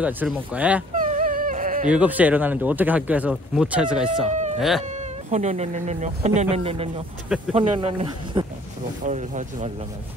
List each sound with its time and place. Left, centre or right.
0.0 s speech: centre
0.9 s dog: right
1.9 s speech: centre
4.3 s a sound: right
4.6 s speech: centre
4.8 s speech: right
7.2 s speech: centre
7.5 s speech: centre